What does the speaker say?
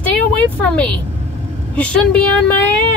Stay away from me. You shouldn't be on my